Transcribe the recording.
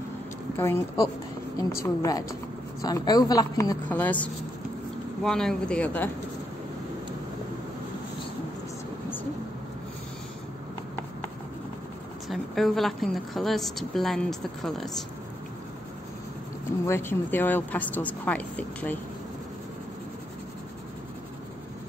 Going up into a red. So I'm overlapping the colours one over the other. Just move this so you can see. So I'm overlapping the colours to blend the colours. I'm working with the oil pastels quite thickly.